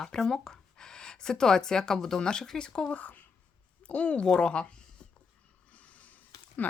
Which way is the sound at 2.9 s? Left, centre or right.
Left.